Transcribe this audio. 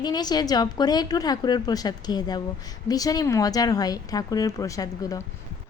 একদিন এসে জব করে একটু ঠাকুরের প্রসাদ খেয়ে যাব। ভীষণই মজার হয় ঠাকুরের প্রসাদগুলো।